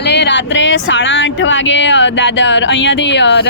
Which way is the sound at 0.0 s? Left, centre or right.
Left.